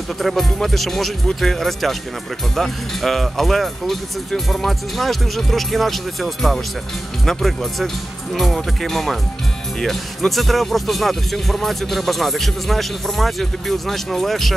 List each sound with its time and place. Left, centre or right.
0.2 s speech: centre